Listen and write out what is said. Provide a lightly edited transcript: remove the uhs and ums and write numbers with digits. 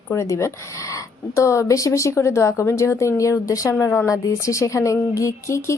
করে দিবেন। তো বেশি বেশি করে দোয়া করবেন, যেহেতু ইন্ডিয়ার উদ্দেশ্যে আমরা রওনা দিয়েছি, সেখানে গিয়ে কি কি